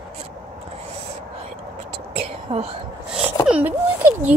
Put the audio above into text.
Okay. Maybe we could